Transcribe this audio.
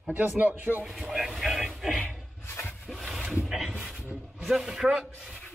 I'm just not sure which way I'm going. Is that the crux?